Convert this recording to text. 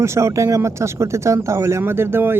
গুলশা ও ট্যাংরা মাছ চাষ করতে চান তাহলে আমাদের দেওয়া।